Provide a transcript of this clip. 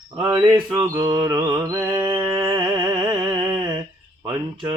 ಅಳಿಸು ಗುರುವೇ. ಪಂಚ.